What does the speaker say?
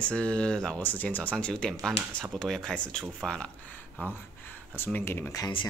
是老挝时间早上9点半了，差不多要开始出发了。好，顺便给你们看一下。